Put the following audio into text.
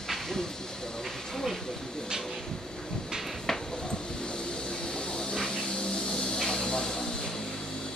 オレンジしたら、俺寒いとか聞いてんやろ。